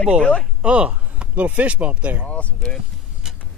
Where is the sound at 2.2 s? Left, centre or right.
Centre.